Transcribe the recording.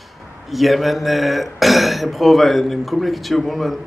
Jamen, jeg prøver at være en kommunikativ målmand.